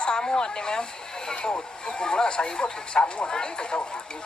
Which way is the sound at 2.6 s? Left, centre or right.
Left.